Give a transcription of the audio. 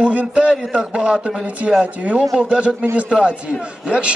У Вінтері так багато міліціянтів і в облдержадміністрації. Якщо